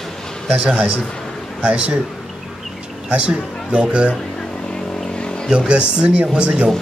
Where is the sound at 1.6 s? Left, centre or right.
Right.